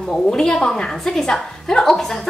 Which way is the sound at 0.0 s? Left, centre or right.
Centre.